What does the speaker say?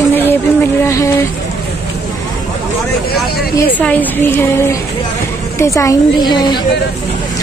ये भी मिल रहा है, ये साइज़ भी है, डिज़ाइन भी है।